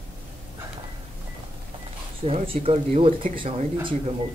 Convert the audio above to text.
上一次個料我就剔上去，呢次佢冇。